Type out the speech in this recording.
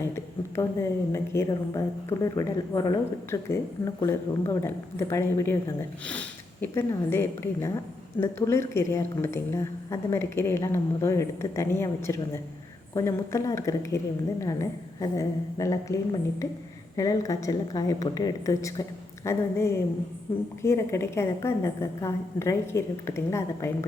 இது இப்போ வந்து இன்னும் கீரை ரொம்ப துளிர் விடல், ஓரளவு விட்டுருக்கு, இன்னும் குளிர் ரொம்ப விடல். இந்த பழைய வீடியோ தாங்க. இப்போ நான் வந்து எப்படின்னா, இந்த துளிர் கீரையாக இருக்கும் பார்த்திங்களா, அந்த மாதிரி கீரையெல்லாம் நான் மொதல் எடுத்து தனியாக வச்சுருவேங்க. கொஞ்சம் முத்தலாக இருக்கிற கீரையை வந்து நான் அதை நல்லா க்ளீன் பண்ணிவிட்டு நிழல் காய்ச்சலில் காய போட்டு எடுத்து வச்சுக்குவேன். அது வந்து கீரை கிடைக்காதப்ப அந்த ட்ரை கீரை இருக்குது பார்த்திங்களா, அதை பயன்படுத்தி.